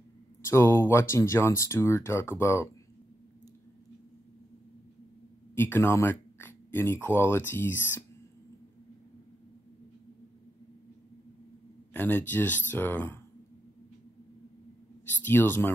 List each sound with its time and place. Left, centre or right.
0.5 s speech: centre
5.5 s speech: centre
11.9 s speech: centre
15.2 s speech: centre